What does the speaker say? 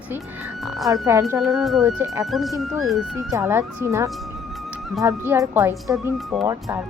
আর fan চালানো রয়েছে। এখন কিন্তু এসি চালাচ্ছি না, ভাবছি আর কয়েকটা দিন পর।